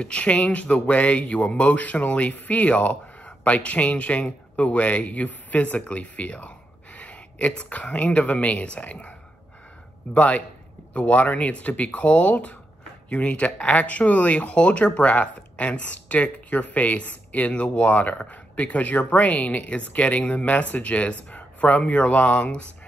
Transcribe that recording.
To change the way you emotionally feel by changing the way you physically feel. It's kind of amazing. But the water needs to be cold. You need to actually hold your breath and stick your face in the water because your brain is getting the messages from your lungs.